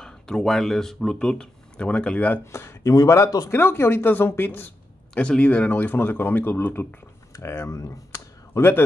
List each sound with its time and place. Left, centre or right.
0.0 s speech: centre; by 2.4 s left
2.4 s speech: left
2.9 s speech: left
3.4 s speech: left
5.1 s speech: centre; by 6.9 s left
7.4 s speech: left
8.5 s speech: left